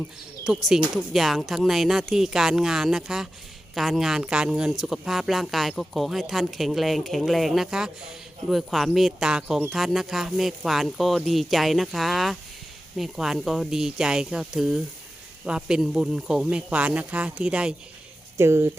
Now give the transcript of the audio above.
ทุกสิ่งทุกอย่างทั้งในหน้าที่การงานนะคะ การงานการเงินสุขภาพร่างกายก็ขอให้ท่านแข็งแรงแข็งแรงนะคะ ด้วยความเมตตาของท่านนะคะ แม่ควานก็ดีใจนะคะ แม่ควานก็ดีใจก็ถือว่าเป็นบุญของแม่ควานนะคะ ที่ได้เจอ